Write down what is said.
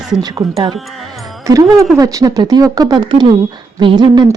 దర్శించుకుంటారు. తిరుమలకు వచ్చిన ప్రతి ఒక్క భక్తులు వీలున్నంత